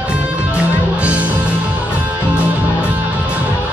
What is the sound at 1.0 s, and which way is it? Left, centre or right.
Music, right.